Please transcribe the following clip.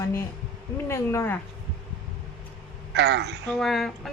อันนี้มีหนึ่งเนาะค่ะ เพราะว่ามัน